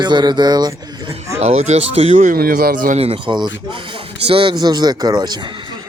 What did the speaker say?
Зарядили. А от я стою, і мені зараз взагалі не холодно. Все як завжди, коротше.